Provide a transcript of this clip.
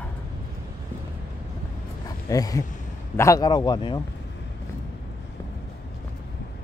예, 나가라고 하네요.